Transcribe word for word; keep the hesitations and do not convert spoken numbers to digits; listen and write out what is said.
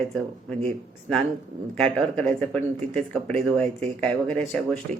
म्हणजे स्नान घाटावर करायचं पण तिथेच कपडे धुवायचे काय वगैरे अशा गोष्टी.